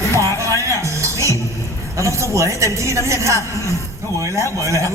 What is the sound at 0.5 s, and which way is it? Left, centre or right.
Music, right.